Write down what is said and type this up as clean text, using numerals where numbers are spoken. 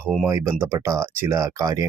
വുമായി ബന്ധപ്പെട്ട ചില കാര്യങ്ങൾ.